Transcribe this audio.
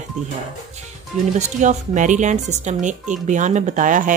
रहती है। University of Maryland system ने एक बयान में बताया है।